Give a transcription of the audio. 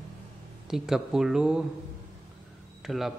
38.